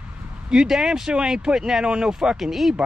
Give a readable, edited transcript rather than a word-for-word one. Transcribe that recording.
You damn sure ain't putting that on no fucking e-bike.